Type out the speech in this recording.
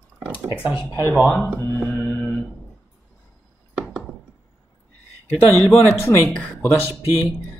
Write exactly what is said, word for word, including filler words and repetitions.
백삼십팔 번. 음, 일단 일 번에 to make 보다시피.